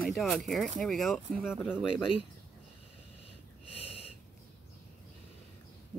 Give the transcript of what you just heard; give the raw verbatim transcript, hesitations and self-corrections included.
My dog here. There we go. Move up out of the way, buddy.